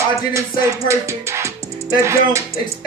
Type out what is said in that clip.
I didn't say perfect. That don't.